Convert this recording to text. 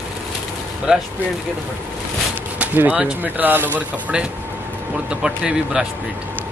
Brush paint के दुपट्टे, 5 metre all over कपड़े और दुपट्टे भी ब्रश पेंट।